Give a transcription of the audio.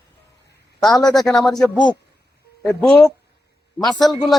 তাহলে দেখেন আমার যে বুক, এই বুক মাসেল গুলা।